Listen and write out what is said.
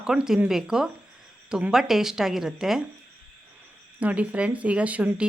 ಹಾಕ್ಕೊಂಡು ತಿನ್ನಬೇಕು, ತುಂಬ ಟೇಸ್ಟಾಗಿರುತ್ತೆ. ನೋಡಿ ಫ್ರೆಂಡ್ಸ್, ಈಗ ಶುಂಠಿ.